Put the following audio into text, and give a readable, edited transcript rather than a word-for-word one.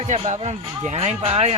છે બાપડા ધ્યાન પહાડી.